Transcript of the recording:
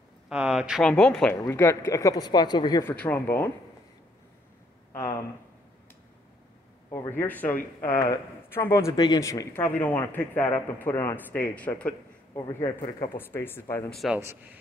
Trombone player. We've got a couple spots over here for trombone. Over here. So trombone's a big instrument. You probably don't want to pick that up and put it on stage. So I put over here, I put a couple spaces by themselves.